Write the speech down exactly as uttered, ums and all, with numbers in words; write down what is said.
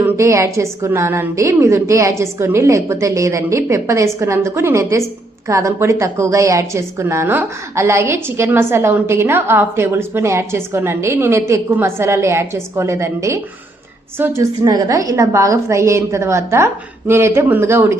ఉంటే యాడ్ చేసుకున్నానండి. మీది ఉంటే యాడ్ చేసుకోండి, లేకపోతే లేదండి. పెప్పర్ వేసుకున్నందుకు నేనైతే కారం పొడి తక్కువగా యాడ్ చేసుకున్నాను. అలాగే చికెన్ మసాలా ఉంటే గిన half table spoon add చేసుకోనండి. నేనైతే ఎక్కువ మసాలాలు యాడ్ చేసుకోలేదండి. సో చూస్తున్నారు కదా, ఇలా బాగా ఫ్రై అయిన తర్వాత నేనైతే ముందుగా ఉడికి.